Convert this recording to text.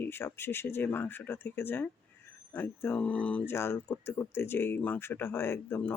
সবশেষে যে মাংসটা থেকে যায়, একদম জাল করতে করতে যেই মাংসটা হয় একদম।